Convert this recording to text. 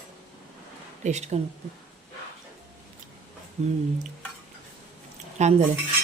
Taste करून. छान झालं.